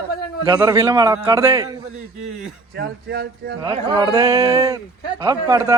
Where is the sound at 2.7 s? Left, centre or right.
Right.